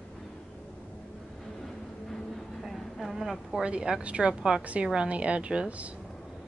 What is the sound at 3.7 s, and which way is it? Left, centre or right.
A woman's voice, centre.